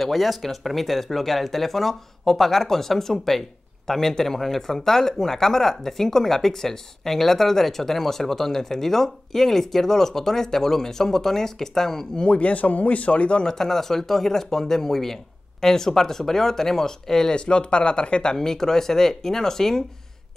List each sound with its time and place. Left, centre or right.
0.0 s speech: centre
12.3 s a man's voice: left
13.4 s speech: centre
17.4 s speech: left; by 19.8 s centre